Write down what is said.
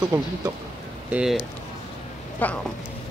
Convinto e pam!